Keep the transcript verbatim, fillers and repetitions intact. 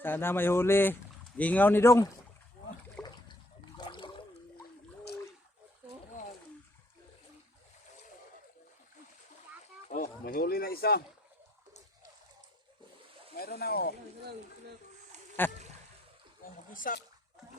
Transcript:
Sana may huli. Gingaw ni Dong. Oh, may huli na isa. Mayroon na oh. Isa.